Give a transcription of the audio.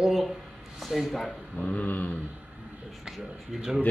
All same time.